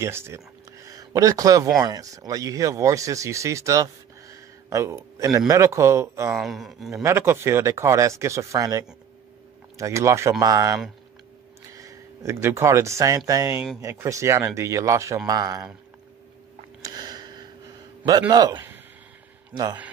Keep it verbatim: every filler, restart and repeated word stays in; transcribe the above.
Against it. What is clairvoyance? Like you hear voices, you see stuff. Like in the medical, um, in the medical field, they call that schizophrenic. Like you lost your mind. They call it the same thing in Christianity. You lost your mind. But no, no.